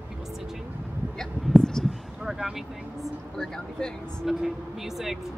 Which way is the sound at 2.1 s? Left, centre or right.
Centre.